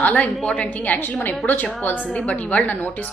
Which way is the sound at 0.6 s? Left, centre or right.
Left.